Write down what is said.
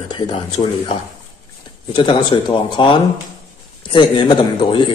Theih dan chu a ni a. Nichata kan sawi tawh ang khan ek ngema damdawi.